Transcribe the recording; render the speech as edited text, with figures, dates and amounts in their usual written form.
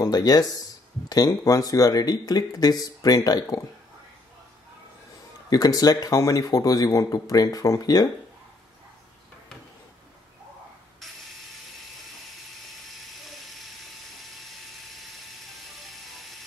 On the yes thing. Once you are ready, click this print icon. You can select how many photos you want to print from here.